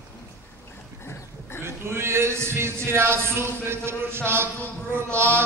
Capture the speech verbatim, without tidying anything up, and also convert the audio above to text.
Că Tu ești sfințirea sufletelor și a trupurilor.